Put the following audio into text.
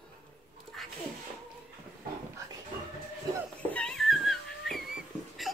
احكي.